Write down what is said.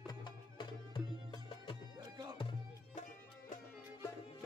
Welcome.